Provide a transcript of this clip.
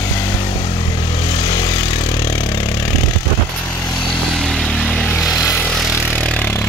(no speech)